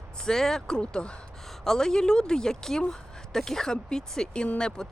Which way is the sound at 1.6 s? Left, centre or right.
Centre.